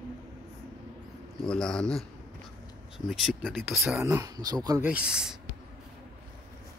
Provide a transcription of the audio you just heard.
Wala na. Sumiksik na dito sa ano, masukal guys.